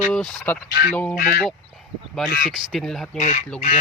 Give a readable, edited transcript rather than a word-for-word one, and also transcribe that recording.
Tatlong bugok. Bali 16 lahat yung itlog niya.